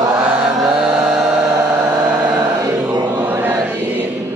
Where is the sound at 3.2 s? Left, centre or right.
Right.